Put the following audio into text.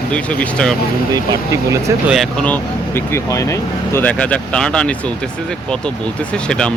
220 টাকা পর্যন্ত এই পাটটি বলেছে। তো এখনও বিক্রি হয় নাই। তো দেখা যাক, টানাটানি চলতেছে যে কত বলতেছে সেটা।